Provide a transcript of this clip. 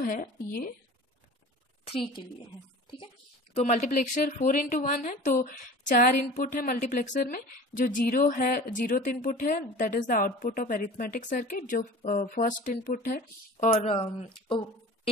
है ये 3 के लिए है, ठीक है। तो मल्टीप्लेक्सर 4 into 1 है, तो 4 इनपुट है मल्टीप्लेक्सर में। जो 0 है, जीरोथ इनपुट है, that is the output of arithmetic circuit, जो फर्स्ट इनपुट है और।